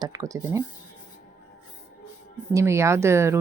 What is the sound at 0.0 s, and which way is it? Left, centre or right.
Speech, centre.